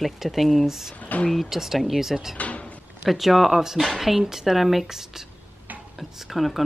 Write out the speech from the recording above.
Reflector things. We just don't use it. A jar of some paint that I mixed. It's kind of gone.